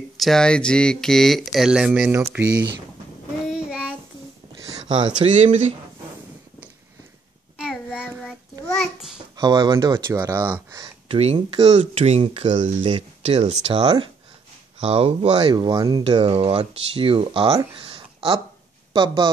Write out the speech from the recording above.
H I J K L M N O P. సరే, ఇదేమిది? How I wonder what you are. Twinkle twinkle little star, how I wonder what you are, up above.